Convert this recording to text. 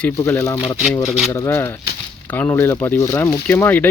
சீப்புகள் எல்லா மரத்துலேயும் வருதுங்கிறத காணொலியில் பதிவிடுறேன். முக்கியமாக இடை.